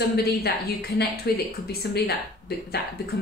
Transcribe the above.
Somebody that you connect with. It could be somebody that becomes